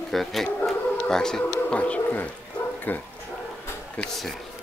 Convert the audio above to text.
Good. Hey, Roxy, watch. Good. Good. Good sit.